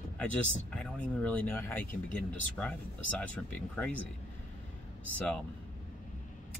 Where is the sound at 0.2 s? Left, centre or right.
Centre.